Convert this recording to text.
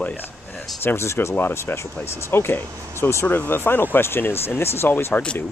Place. Yeah, it is. San Francisco has a lot of special places. Okay, so sort of the final question is, and this is always hard to do,